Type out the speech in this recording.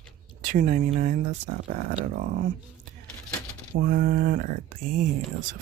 $2.99, that's not bad at all. What are these?